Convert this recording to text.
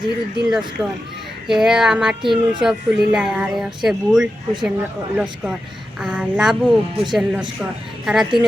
জিরুদ্দিন লস্কর, হে আমার টিন সব খুলিলায়, আর সেবুল হোসেন লস্কর আর লাবু হোসেন লস্কর, তারা তিন।